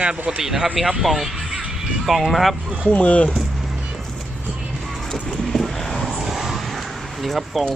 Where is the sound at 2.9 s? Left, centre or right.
Left.